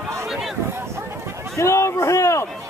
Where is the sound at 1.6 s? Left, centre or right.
Left.